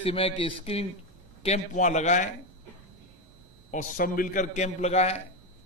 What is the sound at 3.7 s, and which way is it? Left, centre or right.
A man's voice, centre.